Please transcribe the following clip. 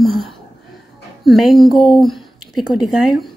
Mango pico de gallo.